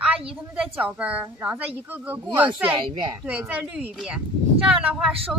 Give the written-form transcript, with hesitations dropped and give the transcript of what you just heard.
阿姨他们在脚跟儿，然后再一个个过，又选一遍，对，再滤一遍。这样的话收。